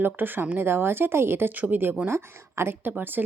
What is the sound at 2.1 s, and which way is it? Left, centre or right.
Speech, right.